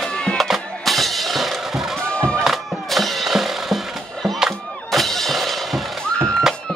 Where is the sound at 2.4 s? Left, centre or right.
Centre.